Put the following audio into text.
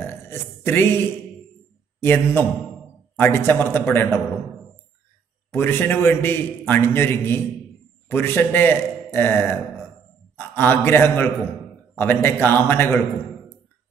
സ്ത്രീ എന്നും അടിച്ചമർത്തപ്പെടേണ്ടവളും പുരുഷനു വേണ്ടി അണിഞ്ഞൊരുങ്ങി പുരുഷന്റെ ആഗ്രഹങ്ങൾക്കും അവന്റെ കാമനകൾക്കും.